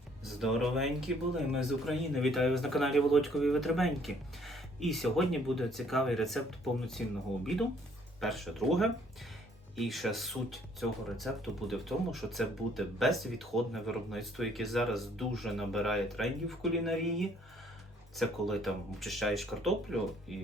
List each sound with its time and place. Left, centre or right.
0.3 s speech: centre
8.2 s speech: centre